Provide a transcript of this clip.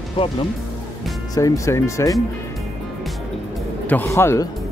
Problem. Same, same, same. The hull.